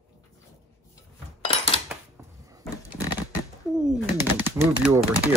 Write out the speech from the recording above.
Ooh, move you over here.